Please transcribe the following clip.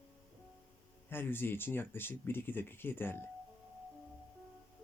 Her yüzey için yaklaşık 1-2 dakika yeterli.